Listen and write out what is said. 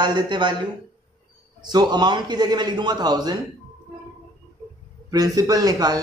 डाल देते value. So amount की जगह मैं लिख दूंगा 1000, प्रिंसिपल निकालना।